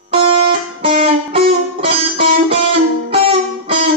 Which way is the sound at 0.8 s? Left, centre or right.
Centre.